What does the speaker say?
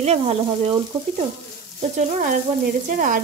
দিলে ভালো হবে, ওলকপি তো। তো চলুন আরেকবার নেড়ে চেড়ে আর।